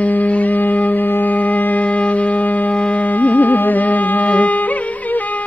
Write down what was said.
(no speech)